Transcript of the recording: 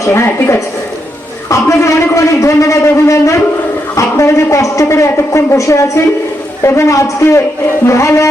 হ্যাঁ, ঠিক আছে। আপনাদের অনেক অনেক ধন্যবাদ, অভিনন্দন। আপনারা যে কষ্ট করে এতক্ষণ বসে আছেন এবং আজকে মহালয়া।